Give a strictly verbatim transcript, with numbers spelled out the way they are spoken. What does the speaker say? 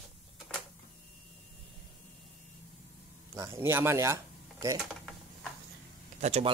Nah, ini aman ya. Oke. Kita coba.